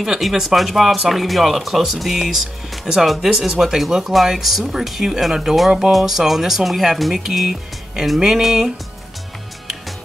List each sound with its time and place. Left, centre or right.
0.0 s speech: centre